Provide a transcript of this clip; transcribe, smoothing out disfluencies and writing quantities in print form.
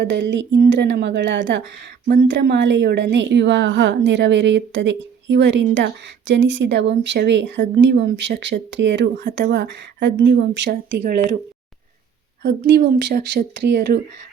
ದಲ್ಲಿ ಇಂದ್ರನ ಮಗಳಾದ ಮಂತ್ರಮಾಲೆಯೊಡನೆ ವಿವಾಹ ನೆರವೇರುತ್ತದೆ. ಇವರಿಂದ ಜನಿಸಿದ ವಂಶವೇ ಅಗ್ನಿವಂಶ ಕ್ಷತ್ರಿಯರು ಅಥವಾ ಅಗ್ನಿವಂಶ ತಿಗಳರು. ಅಗ್ನಿವಂಶ ಕ್ಷತ್ರಿಯರು.